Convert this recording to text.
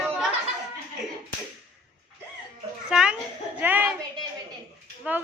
सांग जय.